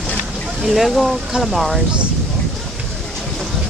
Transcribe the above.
Y luego calamares.